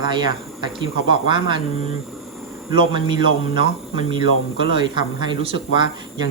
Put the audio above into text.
อะไรอะแต่ครีมเขาบอกว่ามัน ลมมันมีลมเนาะมันมีลมก็เลยทำให้รู้สึกว่ายัง